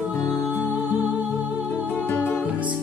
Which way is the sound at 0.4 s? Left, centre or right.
Left.